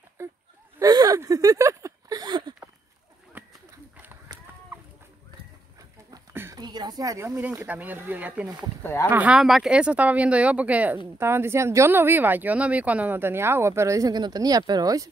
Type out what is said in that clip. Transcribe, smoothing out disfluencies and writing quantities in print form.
Y gracias a Dios, miren que también el río ya tiene un poquito de agua. Ajá, va, que eso estaba viendo yo porque estaban diciendo, yo no vi, va, yo no vi cuando no tenía agua, pero dicen que no tenía, pero hoy.